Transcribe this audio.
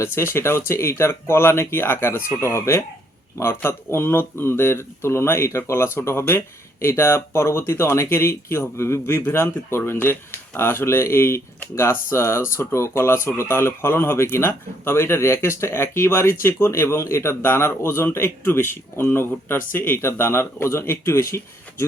সেটা হচ্ছে এইটার কলা নাকি আকারে ছোট হবে, অর্থাৎ অন্যদের তুলনায় এইটার কলা ছোট হবে। এটা পরবর্তীতে অনেকেরই কি হবে, বিভ্রান্তি পড়বেন যে আসলে এই গাছ ছোট, কলা ছোট, তাহলে ফলন হবে কিনা। তবে এটা র্যাকেজটা একেবারেই চেকন এবং এটার দানার ওজনটা একটু বেশি, অন্য ভুট্টার চেয়ে এইটার দানার ওজন একটু বেশি।